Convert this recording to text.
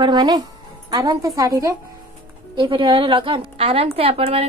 ଆପଣମାନେ ଆରାମସେ ଶାଢ଼ୀରେ ଏହିପରି ଭାବରେ ଲଗାନ୍ତୁ, ଆରାମସେ ଆପଣମାନେ।